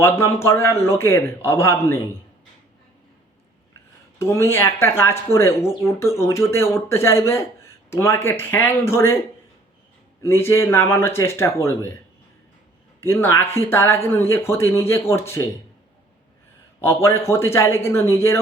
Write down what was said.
বদনাম করার লোকের অভাব নেই। তুমি একটা কাজ করে উঁচুতে উঠতে চাইবে, তোমাকে ঠ্যাং ধরে নিচে নামানোর চেষ্টা করবে, কিন্তু আখি তারা কিন্তু নিজের ক্ষতি নিজে করছে। অপরের ক্ষতি চাইলে কিন্তু নিজেরও।